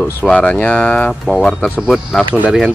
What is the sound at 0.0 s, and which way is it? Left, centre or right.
Speech, centre.